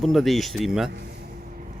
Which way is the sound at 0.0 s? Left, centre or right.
Centre.